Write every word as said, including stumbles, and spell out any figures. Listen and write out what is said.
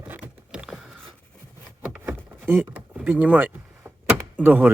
І піднімай догори.